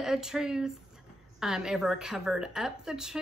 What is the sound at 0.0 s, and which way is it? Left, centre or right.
A woman's voice, centre.